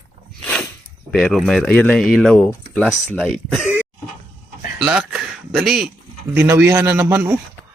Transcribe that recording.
Pero may, ayan lang yung ilaw, oh. Flashlight. Lock, dali. Dinawihan na naman, oh.